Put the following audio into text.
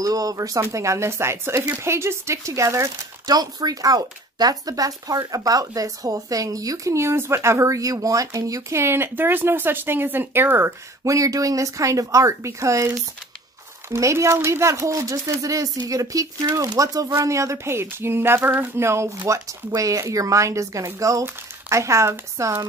Glue over something on this side. So if your pages stick together, don't freak out. That's the best part about this whole thing. You can use whatever you want, and there is no such thing as an error when you're doing this kind of art, because maybe I'll leave that hole just as it is so you get a peek through of what's over on the other page. You never know what way your mind is going to go. I have some